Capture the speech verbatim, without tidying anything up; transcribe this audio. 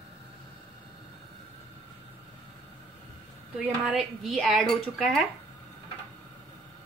तो ये हमारे घी ऐड हो चुका है।